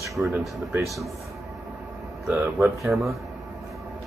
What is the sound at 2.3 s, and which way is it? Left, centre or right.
Speech, right.